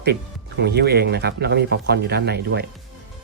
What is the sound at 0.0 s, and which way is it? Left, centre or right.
Speech, right.